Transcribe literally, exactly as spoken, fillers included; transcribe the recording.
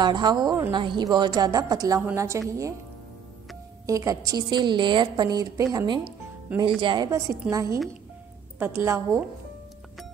गाढ़ा हो ना ही बहुत ज़्यादा पतला होना चाहिए। एक अच्छी सी लेयर पनीर पे हमें मिल जाए, बस इतना ही पतला हो।